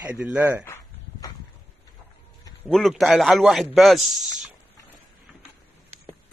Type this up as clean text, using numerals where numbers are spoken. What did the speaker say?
الله. قول له بتاع العال واحد بس.